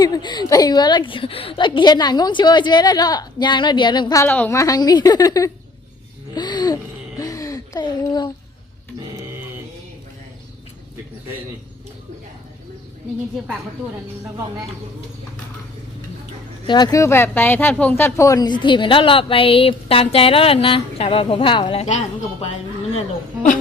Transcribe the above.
แต่หัวแล้วเกียร์หนังงงช่วยช่วยได้เนาะยางเนาะเดี๋ยวหนึ่งพาเราออกมาทางนี้ แต่หัว ดึกเท่นี่ นี่ยินเสียงปากประตูนั่นลองๆแล้ว แต่ว่าคือแบบไปทัดพงทัดพลทีมแล้วเราไปตามใจแล้วนะแต่ว่าพอเผาอะไร จ้ามันก็บ่ไปมันน่ะลง